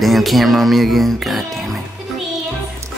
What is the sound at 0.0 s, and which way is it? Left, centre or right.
Speech, centre.